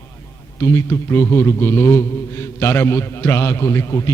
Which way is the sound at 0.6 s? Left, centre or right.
Left.